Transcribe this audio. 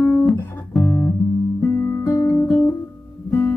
(no speech)